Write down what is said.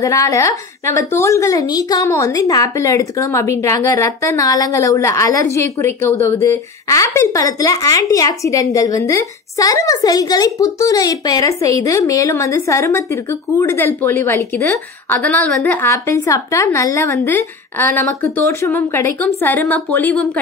அதனால நம்ம தோல்களை நீக்காம வந்து இந்த ஆப்பிள் எடுத்துக்கணும் அப்படின்றாங்க. ரத்த நாளங்களை உள்ள அலர்ஜியை குறைக்க உதவுது. ஆப்பிள் பழத்துல ஆன்டி ஆக்சிடென்ட்கள் வந்து சரும செல்களை புத்துணர்வு பெற செய்து மேலும் வந்து சருமத்திற்கு கூடுதல் பொலிவு அளிக்குது. அதனால் வந்து ஆப்பிள் சாப்பிட்டா நல்லா வந்து நமக்கு தோற்றமும் கிடைக்கும், சரும பொலிவும்.